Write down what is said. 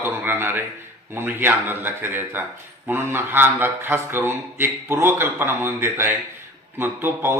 करून राहणार आहे, म्हणून ही अंदाज लक्षात घ्यायचा. म्हणून हा अंदाज खास करून एक पूर्वकल्पना म्हणून देत आहे. मग तो पाऊस.